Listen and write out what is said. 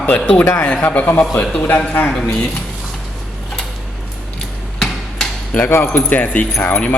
เปิดตู้ได้นะครับ แล้วก็มาเปิดตู้ด้านข้างตรงนี้ แล้วก็เอากุญแจสีขาวนี้มา